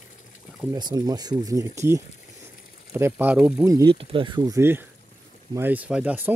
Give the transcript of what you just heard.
Tá começando uma chuvinha aqui. Preparou bonito para chover, mas vai dar só